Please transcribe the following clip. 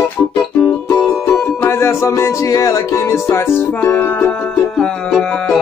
Mas é somente ela que me satisfaz.